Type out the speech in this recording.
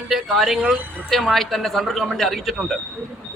കാര്യങ്ങൾ കൃത്യമായി തന്നെ സെൻട്രൽ ഗവൺമെന്റ് അറിയിച്ചിട്ടുണ്ട്.